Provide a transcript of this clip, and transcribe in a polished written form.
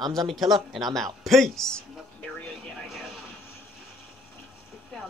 I'm Zombie Killer, and I'm out. Peace! Area again, I guess. It sounds.